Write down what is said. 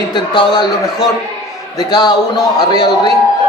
He intentado dar lo mejor de cada uno arriba del ring.